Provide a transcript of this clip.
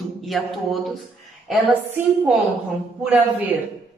E a todos. Elas se encontram por haver.